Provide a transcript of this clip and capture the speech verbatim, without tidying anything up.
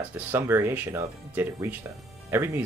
Is some variation of, did it reach them? Every